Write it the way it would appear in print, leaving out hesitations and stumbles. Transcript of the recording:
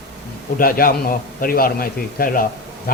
ઉઢા જામનો પરિવારમાંથી થયેલા.